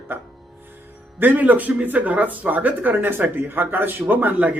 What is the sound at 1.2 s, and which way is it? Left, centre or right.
Speech, right.